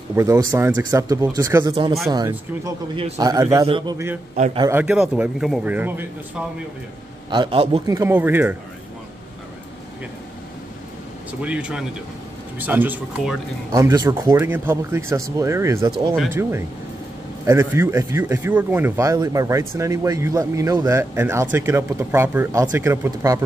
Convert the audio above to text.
Were those signs acceptable? Just because it's on a sign. Can we talk over here? So I'd rather over here. I get out the way. We can come over here. Come over here. Just follow me over here. We can come over here. All right. You want? All right. Okay. So what are you trying to do? Besides just record and I'm just recording in publicly accessible areas. That's all I'm doing. And if you are going to violate my rights in any way, you let me know that, and I'll take it up with the proper. I'll take it up with the proper.